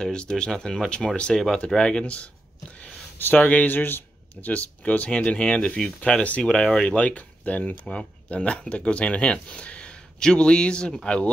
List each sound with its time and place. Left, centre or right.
0.0 s speech: centre
3.2 s speech: left
4.5 s speech: left